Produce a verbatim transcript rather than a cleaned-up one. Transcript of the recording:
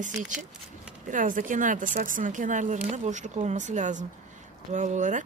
için biraz da kenarda, saksının kenarlarında boşluk olması lazım doğal olarak.